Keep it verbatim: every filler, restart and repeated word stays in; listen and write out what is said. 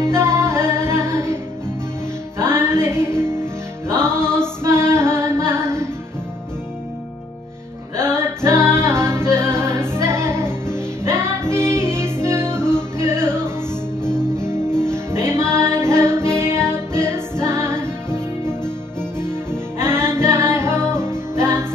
That I finally lost my mind. The doctor said that these new pills, they might help me out this time. And I hope that's